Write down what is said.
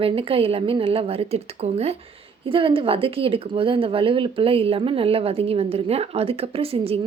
வெண்டைக்காய் எல்லாமே நல்லா வறுத்து எடுத்துக்கோங்க. இதை வந்து வதக்கி எடுக்கும்போது அந்த வழுவழுப்பெல்லாம் இல்லாமல் நல்லா வதங்கி வந்துருங்க. அதுக்கப்புறம் செஞ்சிங்கன்னா.